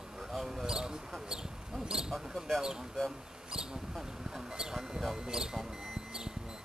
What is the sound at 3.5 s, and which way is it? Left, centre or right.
Mouse, centre.